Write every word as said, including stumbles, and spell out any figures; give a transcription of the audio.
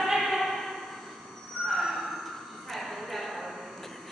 Um, she's had really bad allergies.